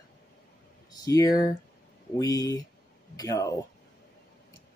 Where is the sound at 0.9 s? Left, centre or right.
Centre.